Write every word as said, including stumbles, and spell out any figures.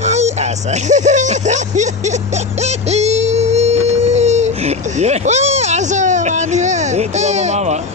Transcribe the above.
Ai, aca. Yeah. We, aca, mani we. Eh, tiga mama.